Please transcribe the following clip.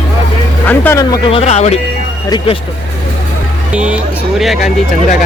ಅಂತ ನನ್ನ ಮಕ್ಕಳು ಮಾತ್ರ ಆವಡಿ ರಿಕ್ವೆಸ್ಟು. ಈ ಸೂರ್ಯಕಾಂತಿ, ಚಂದ್ರಕಾಂತಿ.